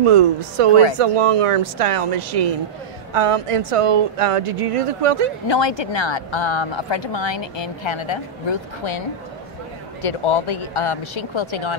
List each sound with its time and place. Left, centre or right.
0.0 s speech: right
4.8 s speech: right
5.5 s speech: left
10.0 s speech: left